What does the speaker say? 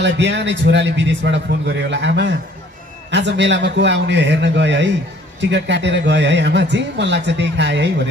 बिहानै छोराले विदेशबाट फोन गर्यो होला, आमा आज मेलामा को आउने हो हेर्न गए है, टिकट काटेर गए है आमा, जे मन लाग्छ त्यही खाए है भनेर।